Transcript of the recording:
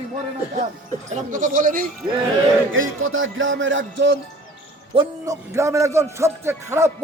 মরে না কেন, এরকম কথা বলেনি? এই কথা গ্রামের একজন, অন্য গ্রামের একজন সবচেয়ে খারাপ।